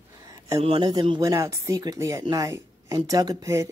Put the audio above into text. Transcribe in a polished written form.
And one of them went out secretly at night, and dug a pit.